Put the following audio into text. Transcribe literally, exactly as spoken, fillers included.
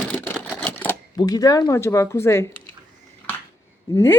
Bu gider mi acaba Kuzey? Ne?